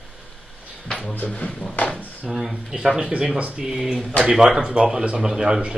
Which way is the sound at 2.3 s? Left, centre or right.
Centre.